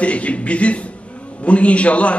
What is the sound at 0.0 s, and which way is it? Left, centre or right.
A man's voice, left.